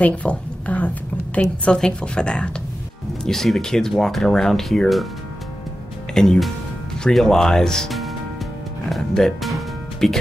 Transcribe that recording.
Thankful, so thankful for that. You see the kids walking around here and you realize that because